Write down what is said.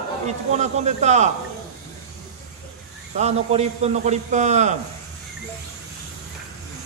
1コーナー飛んでった。さあ残り1分、残り1分。